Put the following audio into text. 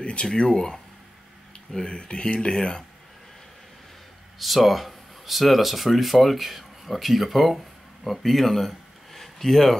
Interviewer det hele det her. Så sidder der selvfølgelig folk og kigger på, og bilerne, de her.